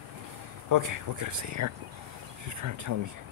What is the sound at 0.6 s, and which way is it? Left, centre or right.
Speech, right.